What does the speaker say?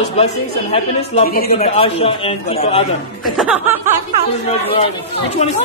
Blessings and happiness. Love from Tita Aisha and Tito Adam. Which one is